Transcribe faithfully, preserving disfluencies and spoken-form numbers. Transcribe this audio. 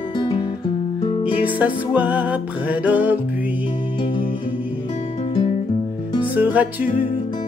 Il s'assoit près d'un puits. Seras-tu